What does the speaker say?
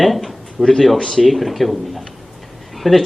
우리도 역시 그렇게 봅니다. 근데